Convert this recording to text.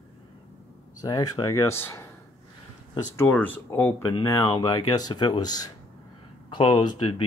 So actually, I guess this door's open now, but I guess if it was closed, it'd be